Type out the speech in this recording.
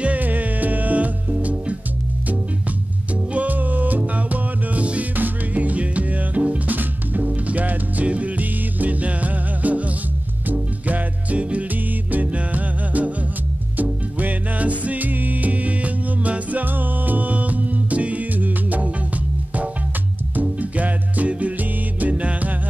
Yeah. Whoa, I wanna be free, yeah. Got to believe me now. Got to believe me now. When I sing my song to you. Got to believe me now.